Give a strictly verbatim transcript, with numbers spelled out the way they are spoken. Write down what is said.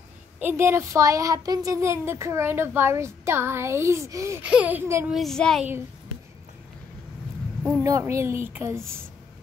And then a fire happens, and then the coronavirus dies, and then we're safe. Well, not really, because.